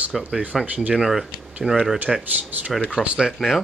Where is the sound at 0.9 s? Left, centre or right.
Centre.